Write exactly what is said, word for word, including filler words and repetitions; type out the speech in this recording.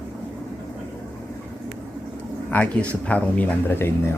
아기 스파룸이 만들어져 있네요.